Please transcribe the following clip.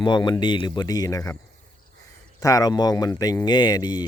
มองมันดีหรือบ่ดีนะครับ ถ้าเรามองมันในแง่ดี